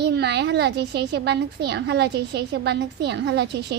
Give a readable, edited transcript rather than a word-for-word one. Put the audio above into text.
ยินไหมฮัลโหลเช็คเช็คเช็คบันทึกเสียงฮัลโหลเช็คเช็คเช็คบันทึกเสียงฮัลโหลเช็คเช็ค